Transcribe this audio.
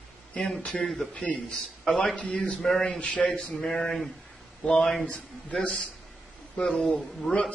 into the piece. I like to use mirroring shapes and mirroring lines. This little root